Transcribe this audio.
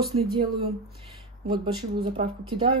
Делаю. Вот борщевую заправку кидаю.